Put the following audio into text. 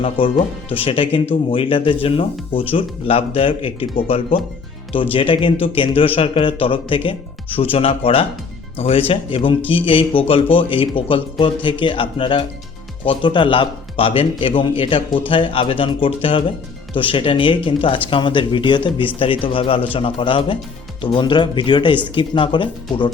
করব। তো সেটা কিন্তু মহিলাদের জন্য প্রচুর লাভদায়ক একটি প্রকল্প। তো যেটা কিন্তু কেন্দ্র সরকারের তরফ থেকে সূচনা করা হয়েছে। এবং কি এই প্রকল্প থেকে আপনারা কতটা লাভ পাবেন এবং এটা কোথায় আবেদন করতে হবে, তো সেটা নিয়েই কিন্তু আজকে আমাদের ভিডিওতে বিস্তারিতভাবে আলোচনা করা হবে। তো বন্ধুরা, ভিডিওটা স্কিপ না করে পুরোটা।